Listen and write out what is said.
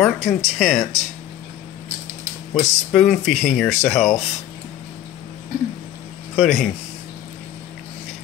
Weren't content with spoon feeding yourself pudding.